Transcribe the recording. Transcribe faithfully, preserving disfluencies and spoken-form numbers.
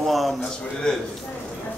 Um, That's what it is.